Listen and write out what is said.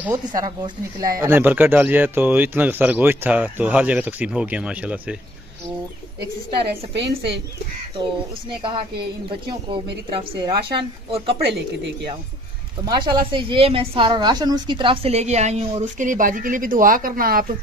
बहुत ही सारा गोश्त निकला है, ने बरकत डाली है तो इतना सारा गोश्त था तो हर जगह तकसीम हो गया माशाल्लाह से। वो एक सिस्टर है स्पेन से, तो उसने कहा कि इन बच्चियों को मेरी तरफ से राशन और कपड़े लेके दे के आओ। तो माशाल्लाह से ये मैं सारा राशन उसकी तरफ से लेके आई हूँ और उसके लिए बाजी के लिए भी दुआ करना आप।